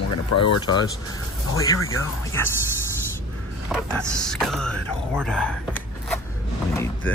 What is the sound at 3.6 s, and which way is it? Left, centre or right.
Speech, centre.